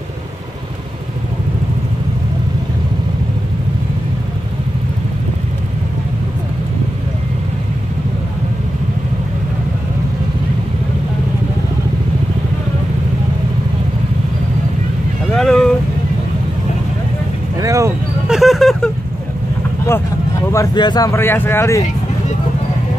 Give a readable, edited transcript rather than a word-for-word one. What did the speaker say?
Halo, halo. Ini Om. Wah, luar biasa meriah sekali.